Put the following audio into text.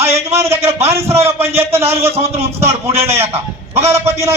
ఆ యజమాని దగ్గర బానిసలాగా పనిచేస్తే 4వ సంవత్సరం ఉంచుతాడు 3 ఏళ్ళు అయ్యాక. ఒకవేళ కొద్దిగా.